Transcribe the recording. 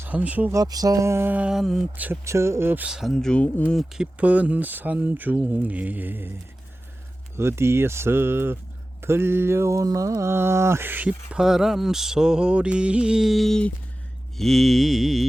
산수갑산 첩첩산중 깊은 산중에 어디에서 들려오나 휘파람 소리.